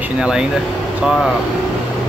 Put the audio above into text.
Mexi nela ainda, só.